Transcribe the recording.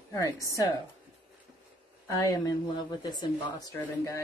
All right, so I am in love with this embossed ribbon, guys.